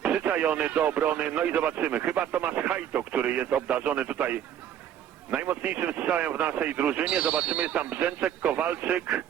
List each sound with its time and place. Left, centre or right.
0.0 s radio: right
0.8 s speech: right